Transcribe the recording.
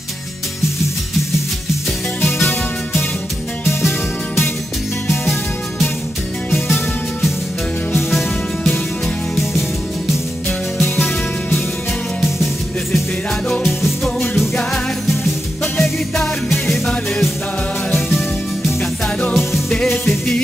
Desesperado busco un lugar donde gritar mi malestar. Cansado de sentir.